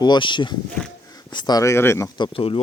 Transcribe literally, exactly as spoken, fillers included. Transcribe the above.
Площі Старий ринок. Тобто у Львові.